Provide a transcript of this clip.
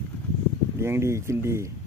เลี้ยงดีกินดี